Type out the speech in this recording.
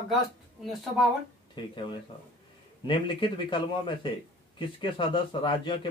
अगस्त 1952। ठीक है, 1900। निम्नलिखित विकल्पों में से किसके सदस्य राज्यों के